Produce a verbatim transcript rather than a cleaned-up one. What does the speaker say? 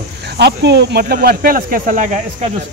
आपको मतलब white palace कैसा लगा इसका जो?